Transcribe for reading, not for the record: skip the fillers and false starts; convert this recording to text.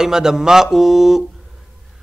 دماء.